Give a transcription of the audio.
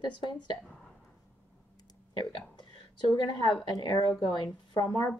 This way instead. Here we go. So we're going to have an arrow going from our